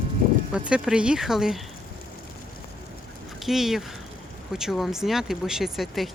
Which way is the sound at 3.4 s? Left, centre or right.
Centre.